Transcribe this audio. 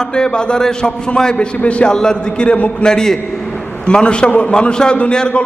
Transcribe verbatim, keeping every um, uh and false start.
হাটে বাজারে সবসময় বেশি বেশি আল্লাহর জিকিরে মুখ নাড়িয়ে মানুষরা মানুষরা দুনিয়ার গল্প।